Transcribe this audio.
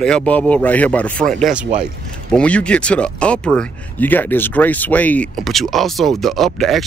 The air bubble right here by the front, that's white. But when you get to the upper, you got this gray suede, but you also, the